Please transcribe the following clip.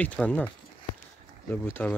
Itt vannak. Dobultam.